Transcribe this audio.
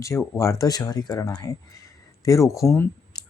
जे वाढतं शहरीकरण आहे ते रोखून.